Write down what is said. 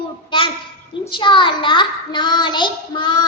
கூட்டம் இன்ஷா அல்லாஹ் நாளை.